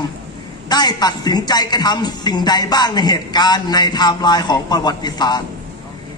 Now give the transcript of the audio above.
ได้ตัดสินใจกระทำสิ่งใดบ้างในเหตุการณ์ในไทม์ไลน์ของประวัติศาสตร์